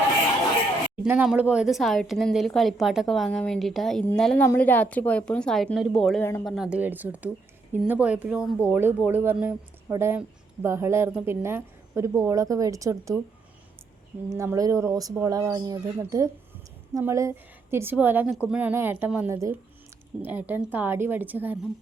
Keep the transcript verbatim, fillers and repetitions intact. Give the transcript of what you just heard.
പിന്നെ നമ്മൾ പോയത് സായിട്ടിന് എന്തെങ്കിലും കളിപ്പാട്ടമൊക്കെ വാങ്ങാൻ വേണ്ടിയിട്ടാണ്. ഇന്നലെ നമ്മൾ രാത്രി പോയപ്പോഴും സായിട്ടിനൊരു ബോൾ വേണം പറഞ്ഞ് അത് മേടിച്ചു കൊടുത്തു. ഇന്ന് പോയപ്പോഴും ബോള് ബോള് പറഞ്ഞ് അവിടെ ബഹളമായിരുന്നു. പിന്നെ ഒരു ബോളൊക്കെ മേടിച്ചു കൊടുത്തു. നമ്മളൊരു റോസ് ബോളാണ് വാങ്ങിയത്. എന്നിട്ട് നമ്മൾ തിരിച്ച് പോരാൻ നിൽക്കുമ്പോഴാണ് ഏട്ടൻ വന്നത്. ഏട്ടൻ താടി വടിച്ച കാരണം.